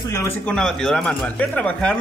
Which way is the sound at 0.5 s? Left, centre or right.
Centre.